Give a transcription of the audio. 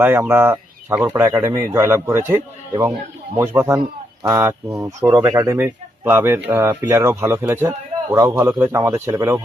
আমরা সাগরপাড়া একাডেমি জয়লাভ করেছি এবং মহিষবাথান সৌরভ একাডেমির ক্লাবের প্লেয়াররাও ভালো খেলেছে, ওরাও ভালো খেলেছে, আমাদের ছেলেপেলেও।